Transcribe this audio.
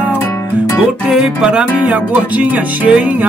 Voltei para minha gordinha cheinha.